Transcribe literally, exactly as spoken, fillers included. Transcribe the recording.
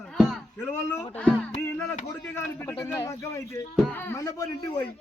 తెలువళ్ళు నీ ఇళ్ళ కొడుకు కాని బిడ్డకి కానీ లగ్గం అయితే మల్లెపూరి ఇంటికి పోయి.